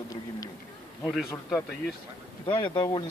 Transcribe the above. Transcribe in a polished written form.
Другим людям. Но результаты есть? Да, я доволен.